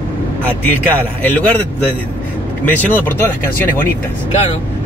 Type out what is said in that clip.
A Tilcara, el lugar mencionado por todas las canciones bonitas. Claro.